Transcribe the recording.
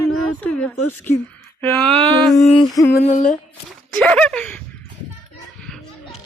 Tobie polskim. Ja. Menele.